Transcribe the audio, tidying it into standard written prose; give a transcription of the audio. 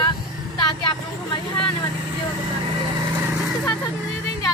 ताकि आप लोगों को हमारी हर आने वाली वीडियो का पता मिले। इसके साथ साथ मुझे।